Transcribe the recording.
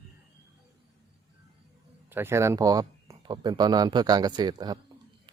ใช้แค่นั้นพอครับพอเป็นประมาณเพื่อการเกษตรนะครับ